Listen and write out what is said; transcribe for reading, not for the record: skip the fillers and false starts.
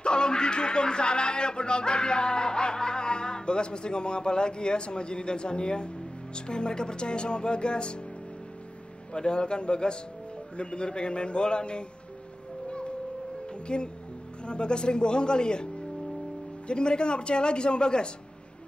Tolong didukung saya ya penonton ya. Bagas mesti ngomong apa lagi ya sama Jini dan Sania supaya mereka percaya sama Bagas. Padahal kan Bagas bener-bener pengen main bola nih. Mungkin karena Bagas sering bohong kali ya. Jadi mereka nggak percaya lagi sama Bagas.